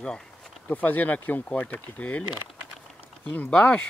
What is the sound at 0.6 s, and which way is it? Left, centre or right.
Speech, left.